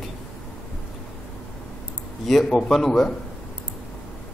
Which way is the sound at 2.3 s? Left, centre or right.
Centre.